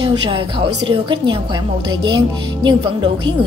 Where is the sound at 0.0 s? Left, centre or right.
Right.